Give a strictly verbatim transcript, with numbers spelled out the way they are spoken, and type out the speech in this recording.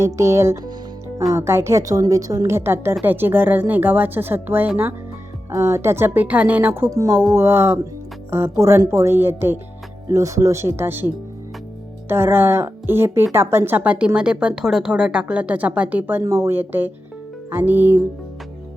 तेल काय ठेचून बिचून घेतात, तर त्याची गरज नाही. गव्हाचं सत्व आहे ना, त्याच्या पिठाने ना खूप मऊ पुरणपोळी येते, लुसलुशीत अशी. तर हे पीठ आपण चपातीमध्ये पण थोडं थोडं टाकलं तर चपाती पण मऊ येते आणि.